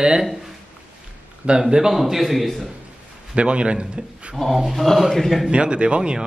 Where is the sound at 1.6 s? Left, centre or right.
Centre.